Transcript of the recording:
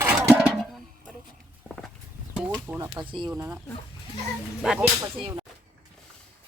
ปลาดุก โอ้ย ปูน่ะ ปลาซิวนั่นน่ะ บาทเดียว ปลาซิวนะ